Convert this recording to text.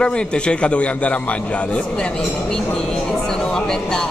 Sicuramente cerca dove andare a mangiare. Sicuramente, quindi sono aperta.